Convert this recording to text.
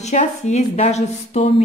Сейчас есть даже 100